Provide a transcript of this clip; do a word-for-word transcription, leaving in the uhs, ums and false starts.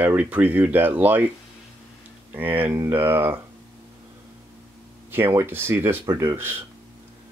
I already previewed that light, and uh, can't wait to see this produce.